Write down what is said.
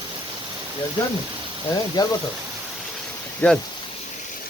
Gelecek mi? He, gel bakalım. Gel.